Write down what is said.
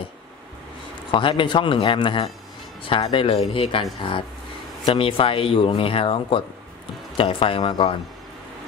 ขอให้เป็นช่อง 1 แอมป์นะฮะ ชาร์จได้เลยที่การชาร์จ จะมีไฟอยู่ตรงนี้ฮะเราต้องกด จ่ายไฟมาก่อน